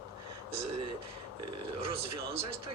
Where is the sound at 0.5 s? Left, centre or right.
Right.